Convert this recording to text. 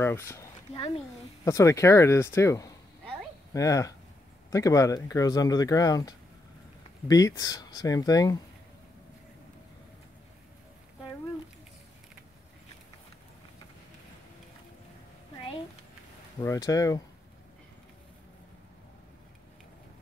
Gross. Yummy. That's what a carrot is too. Really? Yeah. Think about it. It grows under the ground. Beets, same thing. The roots. Right? Righto.